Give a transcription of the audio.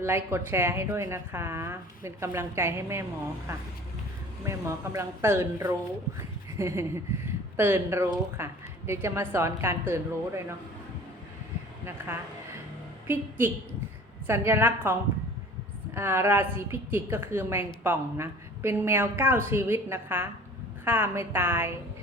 ไลค์กดแชร์ให้ด้วยนะคะ เป็นกำลังใจให้แม่หมอค่ะ แม่หมอกำลังตื่นรู้ ตื่นรู้ค่ะ เดี๋ยวจะมาสอนการตื่นรู้ด้วยเนาะ นะคะ พิจิก สัญลักษณ์ของ ราศีพิจิกก็คือแมงป่องนะ เป็นแมวเก้าชีวิตนะคะฆ่าไม่ตาย